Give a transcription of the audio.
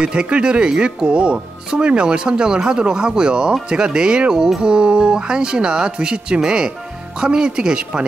댓글들을 읽고 20명을 선정을 하도록 하고요. 제가 내일 오후 1시나 2시쯤에 커뮤니티 게시판에